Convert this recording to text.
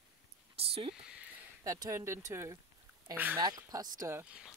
Soup that turned into a mac pasta.